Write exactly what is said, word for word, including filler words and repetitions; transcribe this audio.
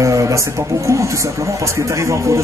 Euh, bah, c'est pas beaucoup, tout simplement, parce qu'il est arrivé en cours de